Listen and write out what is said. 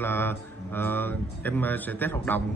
Là em sẽ test hoạt động.